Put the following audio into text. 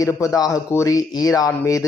இருப்பதாக கூறி ஈரான் மீது.